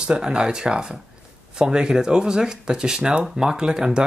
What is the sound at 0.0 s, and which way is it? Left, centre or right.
Speech, centre.